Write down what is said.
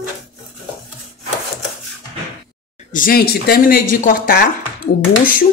Gente, terminei de cortar o bucho.